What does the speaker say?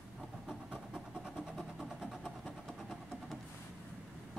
(no speech)